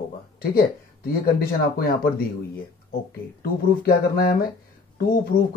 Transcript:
होगा, ठीक है। तो ये कंडीशन आपको यहाँ पर दी हुई है। Okay, to prove क्या करना है हमें, टू प्रूव।